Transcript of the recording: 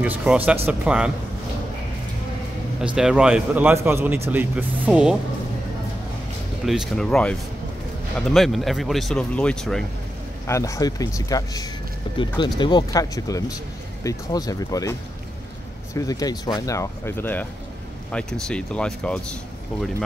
Fingers crossed, that's the plan as they arrive. But the lifeguards will need to leave before the Blues can arrive. At the moment, everybody's sort of loitering and hoping to catch a good glimpse. They will catch a glimpse because everybody, through the gates right now, over there, I can see the lifeguards already.